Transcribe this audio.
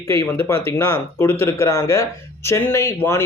வந்து பார்த்தீங்கன்னா கொடுத்திருக்கிறாங்க சென்னை வானிலை.